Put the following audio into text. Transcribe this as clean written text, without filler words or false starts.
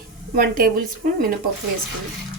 1 table spoon మినపప్పు వేసుకుందాం.